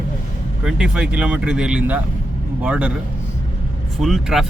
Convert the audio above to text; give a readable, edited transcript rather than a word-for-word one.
25 kilometre ಇದೆ ಇಲ್ಲಿಂದ border. Full traffic.